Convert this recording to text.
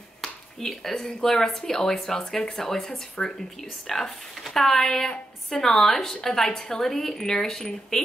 Glow Recipe always smells good because it always has fruit infused stuff. By Sanage, a Vitality Nourishing Face